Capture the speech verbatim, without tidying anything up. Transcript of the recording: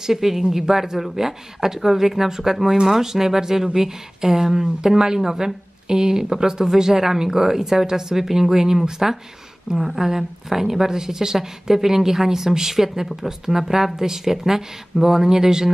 Trzy peelingi bardzo lubię, aczkolwiek na przykład mój mąż najbardziej lubi um, ten malinowy i po prostu wyżera mi go i cały czas sobie peelinguje nim usta. No, ale fajnie, bardzo się cieszę. Te peelingi Hani są świetne po prostu, naprawdę świetne, bo one nie dość, że